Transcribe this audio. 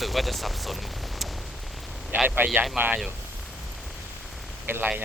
สึกว่าจะสับสน ย้ายไปย้ายมาอยู่ เป็นไร